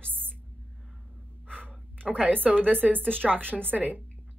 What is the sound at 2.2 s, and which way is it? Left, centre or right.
Speech, right.